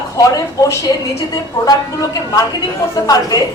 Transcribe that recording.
ঘরে বসে নিজেদের প্রোডাক্টগুলোকে মার্কেটিং করতে পারবে।